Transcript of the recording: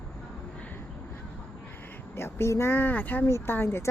เดี๋ยวปีหน้าถ้ามีตังค์เดี๋ยวจะ